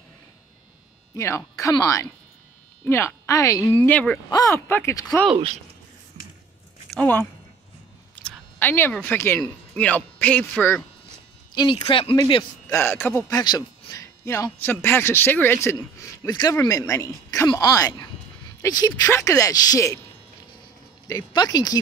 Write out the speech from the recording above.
You know, come on. You know, I never, oh, fuck, it's closed. Oh, well. I never fucking, you know, pay for any crap. Maybe a couple packs of, you know, some packs of cigarettes and with government money. Come on. They keep track of that shit. They fucking keep